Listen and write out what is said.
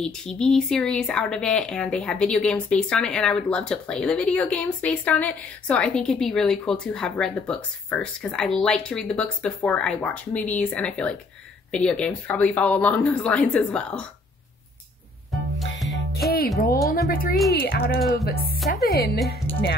TV series out of it, and they have video games based on it, and I would love to play the video games based on it. So I think it'd be really cool to have read the books first, because I like to read the books before I watch movies, and I feel like video games probably follow along those lines as well. Okay, roll number 3 out of 7 now.